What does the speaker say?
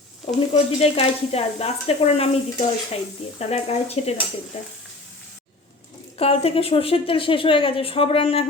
অমনি করে দিলে গায়ে ছিটে আসবে। আস্তে করে নামিয়ে দিতে হয় সাইড দিয়ে, তাহলে গায়ে ছেটে না তেলটা। কাল থেকে সর্ষের তেল শেষ হয়ে গেছে, সব রান্না।